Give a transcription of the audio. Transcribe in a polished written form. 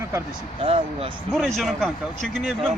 Kardeşim. He uğraştırırım. Bu reconun kanka. Çünkü niye biliyor musun?